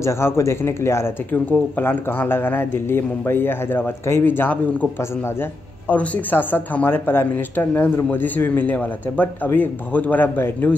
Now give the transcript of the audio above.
जगह को देखने के लिए आ रहे थे कि उनको प्लांट कहाँ लगाना है, दिल्ली, मुंबई या हैदराबाद, कहीं भी जहाँ भी उनको पसंद आ जाए। और उसी के साथ साथ हमारे प्राइम मिनिस्टर नरेंद्र मोदी से भी मिलने वाला थे। बट अभी एक बहुत बड़ा बैड न्यूज़।